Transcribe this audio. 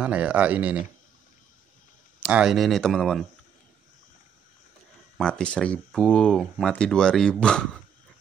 Mana ya? Ah, ini nih. Ah, ini nih teman-teman. Mati 1000, mati 2000.